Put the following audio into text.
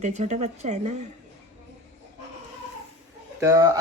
ते छोटा बच्चा आहे ना. तर.